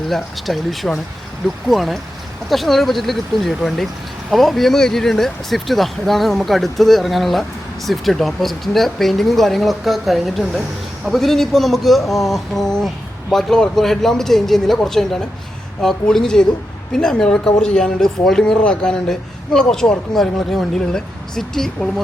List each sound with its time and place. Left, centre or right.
0.1 s speech: centre